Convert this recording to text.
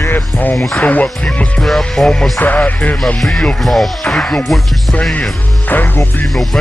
Gat on, so I keep my strap on my side and I live long. Nigga, what you saying? Ain't gonna be no.